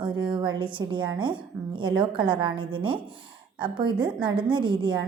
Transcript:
ഒരു വള്ളിച്ചെടിയാണ്. യെല്ലോ കളറാണ് ഇതിന്. അപ്പോൾ ഇത് നടുന്ന രീതിയാണ്.